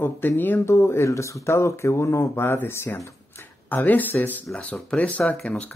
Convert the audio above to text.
Obteniendo el resultado que uno va deseando. A veces la sorpresa que nos